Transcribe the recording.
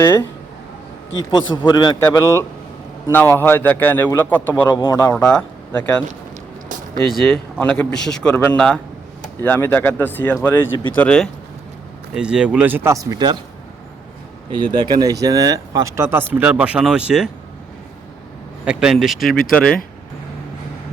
কি প্রচুর পরিমাণ কেবল নেওয়া হয় দেখেন, এগুলো কত বড় মোটা মোটা দেখেন। এই যে অনেকে বিশ্বাস করবেন না, এই যে আমি দেখাতেছি। এরপরে এই যে ভিতরে এই যে এগুলো হচ্ছে তাস মিটার। এই যে দেখেন, এইখানে 5টা তাস মিটার বসানো হয়েছে একটা ইন্ডাস্ট্রির ভিতরে।